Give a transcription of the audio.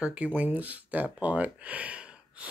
Turkey wings, that part.